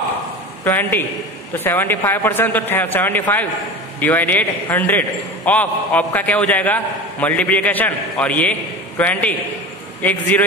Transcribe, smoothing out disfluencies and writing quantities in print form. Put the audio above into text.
20, तो 75% तो 75 divided 100, of का क्या हो जाएगा मल्टीप्लिकेशन, और ये 20, 1 0।